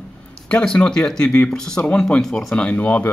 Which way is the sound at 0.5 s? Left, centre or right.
Centre.